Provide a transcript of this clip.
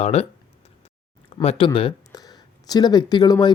മറ്റൊന്ന്, ചില വ്യക്തികളുമായി.